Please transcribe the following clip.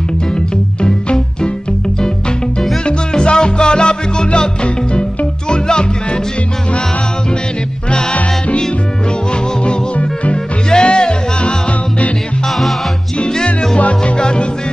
Musical sound called Happy Go Lucky. Too lucky. Imagine how many pride you broke. Yeah. How many hearts you Tell him what you got to say.